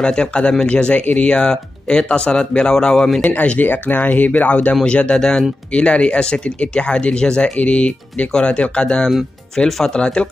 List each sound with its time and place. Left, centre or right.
0.0 s speech: centre
3.3 s speech: left
9.7 s speech: centre
9.9 s speech: centre